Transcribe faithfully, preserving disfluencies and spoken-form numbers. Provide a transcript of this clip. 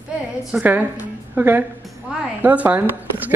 Fit. It's just Okay. comfy. Okay. Why? No, that's fine. Looks good.